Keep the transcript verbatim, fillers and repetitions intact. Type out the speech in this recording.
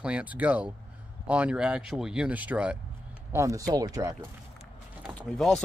Clamps go on your actual Unistrut on the solar tracker. We've also